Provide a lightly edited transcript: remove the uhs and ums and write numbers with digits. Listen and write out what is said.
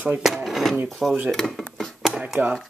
Like that, and then you close it back up.